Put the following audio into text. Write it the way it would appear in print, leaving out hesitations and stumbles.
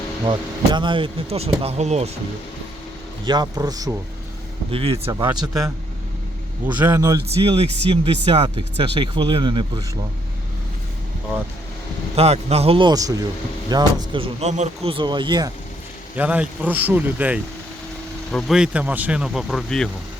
От. Я навіть не то, що наголошую, я прошу. Дивіться, бачите? Уже 0,7. Це ще й хвилини не пройшло. От. Так, наголошую, я вам скажу, номер кузова є. Я навіть прошу людей, пробийте машину по пробігу.